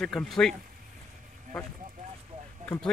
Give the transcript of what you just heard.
A complete.